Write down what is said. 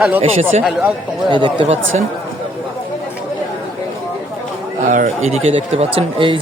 এসেছে, এই দেখতে পাচ্ছেন। আর এদিকে দেখতে পাচ্ছেন এই।